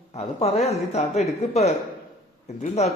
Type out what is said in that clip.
അത് പറയാം, നീ താട്ട എടുക്കിപ്പ. എന്തിനും.